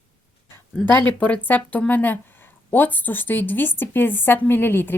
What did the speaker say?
Далі по рецепту у мене оцту стоїть 250 мл.